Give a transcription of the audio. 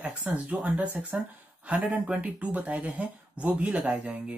Actions जो under section 122 बताए गए हैं वो भी लगाए जाएंगे।